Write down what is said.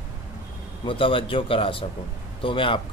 मुतवज्जो करा सकूँ। तो मैं आपका।